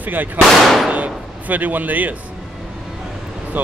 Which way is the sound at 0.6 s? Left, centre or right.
Centre.